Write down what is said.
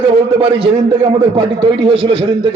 বলতে পারি, যেদিন থেকে আমাদের পার্টি তৈরি হয়েছিল সেদিন থেকে।